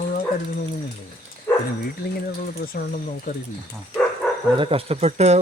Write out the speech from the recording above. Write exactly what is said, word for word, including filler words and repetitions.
കരുതുന്നൊന്നുമില്ല. പിന്നെ വീട്ടിലിങ്ങനെയുള്ള പ്രശ്നമുണ്ടെന്ന് നമുക്കറിയില്ല. വളരെ കഷ്ടപ്പെട്ട്.